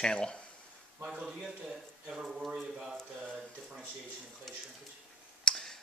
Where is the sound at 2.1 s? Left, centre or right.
Centre.